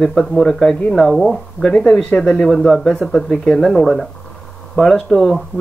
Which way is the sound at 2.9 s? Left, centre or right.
Centre.